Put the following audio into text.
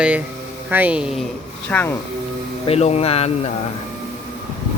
ให้ช่าง ไปลงงาน